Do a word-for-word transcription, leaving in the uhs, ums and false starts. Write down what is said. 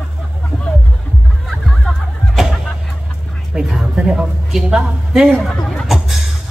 ไม่ถามซะเนี่ยเอา กินบ้าง เนี่ย